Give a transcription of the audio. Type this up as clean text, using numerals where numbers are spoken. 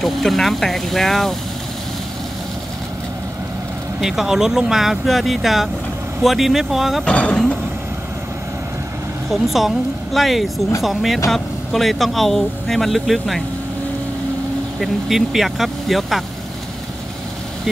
จกจนน้ำแตกอีกแล้ว นี่ก็เอารถลงมาเพื่อที่จะกลัวดินไม่พอครับ ผม2 ไร่สูง2 เมตรครับก็เลยต้องเอาให้มันลึกๆหน่อย เป็นดินเปียกครับเดี๋ยวตัก